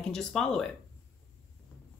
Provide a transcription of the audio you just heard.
Can just follow it.